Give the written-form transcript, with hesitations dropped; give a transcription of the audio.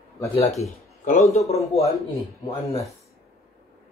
Laki-laki. Kalau untuk perempuan ini muannas.